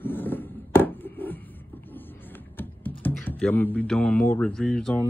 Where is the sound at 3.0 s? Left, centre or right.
Centre.